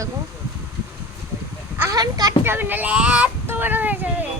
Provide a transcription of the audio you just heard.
এখন কাটতে হবে, নাহলে এত বড় হয়ে যাবে।